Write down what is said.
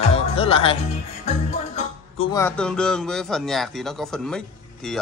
Đấy, rất là hay. Cũng tương đương với phần nhạc thì nó có phần mic. Thì